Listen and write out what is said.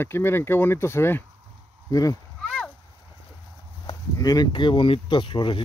Aquí miren qué bonito se ve. Miren. Miren qué bonitas florecitas.